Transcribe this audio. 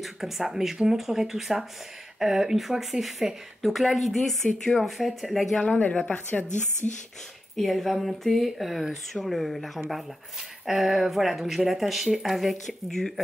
Trucs comme ça. Mais je vous montrerai tout ça une fois que c'est fait. Donc là, l'idée, c'est que en fait, la guirlande, elle va partir d'ici et elle va monter sur la rambarde là. Voilà, donc je vais l'attacher avec du